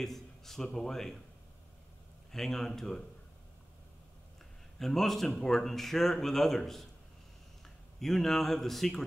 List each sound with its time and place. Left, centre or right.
0.0 s speech: centre
2.3 s speech: centre
4.7 s a man's voice: centre